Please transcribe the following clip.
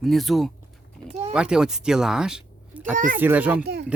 Внизу. Бачите, от стілаж, а під стілажом.